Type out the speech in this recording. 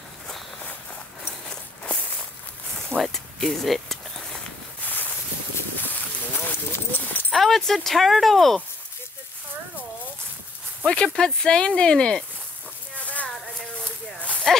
What is it? Oh, it's a turtle. It's a turtle. We could put sand in it. Now that I never would have guessed.